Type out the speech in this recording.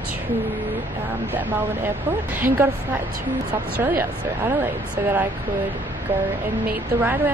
To the Melbourne airport and got a flight to South Australia, so Adelaide, so that I could go and meet the Rideaway.